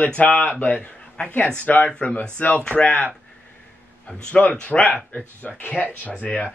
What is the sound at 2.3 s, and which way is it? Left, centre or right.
Speech, left.